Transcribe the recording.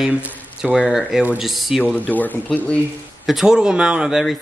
To where it will just seal the door completely. The total amount of everything.